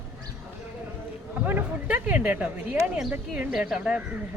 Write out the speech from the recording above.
അപ്പോൾ പിന്നെ ഫുഡൊക്കെ ഉണ്ട് കേട്ടോ, ബിരിയാണി എന്തൊക്കെയുണ്ട് കേട്ടോ അവിടെ.